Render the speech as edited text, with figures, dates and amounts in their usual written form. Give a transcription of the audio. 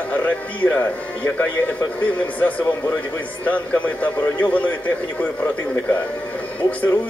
«Рапіра», яка є ефективним засобом боротьби з танками та броньованою технікою противника. Буксирують.